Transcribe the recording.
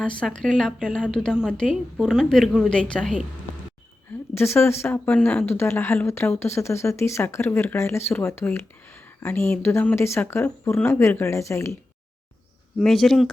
साखरेला आपल्याला दुधामध्ये पूर्ण विरघळू द्यायचं आहे. जसं जसं आपण दुधाला हलवत राहू तसं तसं ती साखर विरघळायला सुरुवात होईल आणि दुधामध्ये साखर पूर्ण विरघळल्या जाईल. मेजरिंग.